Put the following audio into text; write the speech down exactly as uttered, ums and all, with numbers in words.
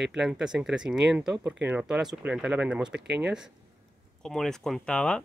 Hay plantas en crecimiento porque no todas las suculentas las vendemos pequeñas. Como les contaba,